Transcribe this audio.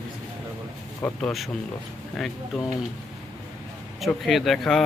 কত সুন্দর, একদম চোখে দেখা।